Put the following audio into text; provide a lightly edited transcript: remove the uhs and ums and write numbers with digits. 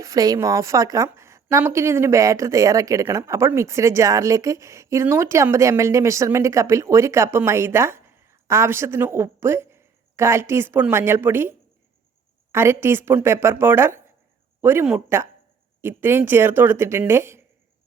Flame ഓഫാക്കാം. നമുക്കിനി ഇതിന് batter തയ്യാറാക്കി എടുക്കണം. അപ്പോൾ മിക്സിയുടെ ജാറിലേക്ക് 250 ml measurement കപ്പിൽ 1 കപ്പ് മൈദ, ആവശ്യത്തിന് ഉപ്പ്, 1/4 ടീസ്പൂൺ മഞ്ഞൾപ്പൊടി, 1/2 teaspoon pepper powder, ഒരു മുട്ട ഇത്രയും ചേർത്ത് കൊടുത്തിട്ടുണ്ട്.